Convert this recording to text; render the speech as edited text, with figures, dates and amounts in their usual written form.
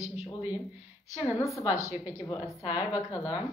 Geçmiş olayım. Şimdi nasıl başlıyor peki bu eser? Bakalım.